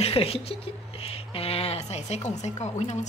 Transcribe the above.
ใส่ไส้กรอกอุ้ยน้อง